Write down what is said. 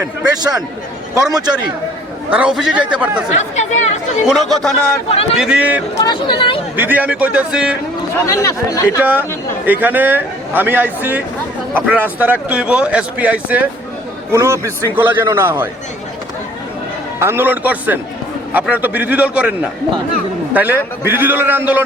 Patient, কর্মচারী, তারা অফিসে যাইতে পারতেছে না। কোনো কথা না দিদি, দিদি আমি কইতেছি, এটা এখানে আমি আইছি, আপনার রাস্তা রাখতে হইব। এসপি আইছে, কোনো বিশৃঙ্খলা যেন না হয়। আন্দোলন করছেন, আপনারা তো বিরোধী দল করেন না, তাইলে বিরোধী দলের আন্দোলন।